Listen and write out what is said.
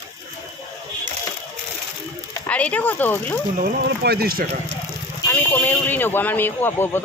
আর এটা কত ওগুলো? কোনটা বলো? ওগুলো 35 টাকা। আমি কমেরগুলোই নেবো, আমার মেয়ে খুব বোতল।